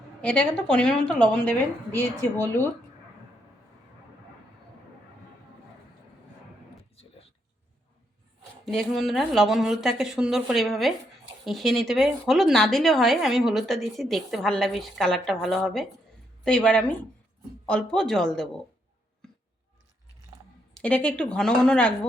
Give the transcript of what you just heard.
এটা কিন্তু পরিমাণ মতো লবণ দেবেন। দিয়ে দিচ্ছি হলুদ। দেখুন বন্ধুরা, লবণ হলুদটাকে সুন্দর করে এভাবে মিশিয়ে নিতে হবে। হলুদ না দিলে হয়, আমি হলুদটা দিয়েছি, দেখতে ভালো লাগবে, কালারটা ভালো হবে। তো এবার আমি অল্প জল দেব। এটাকে একটু ঘন ঘন রাখবো।